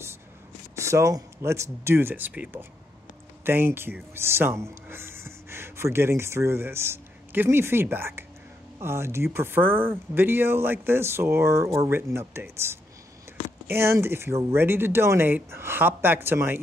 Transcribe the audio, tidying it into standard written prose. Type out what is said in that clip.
So let's do this, people. Thank you, some, for getting through this. Give me feedback. Do you prefer video like this or written updates? And if you're ready to donate, hop back to my